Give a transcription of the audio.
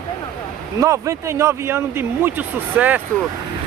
99 anos de muito sucesso.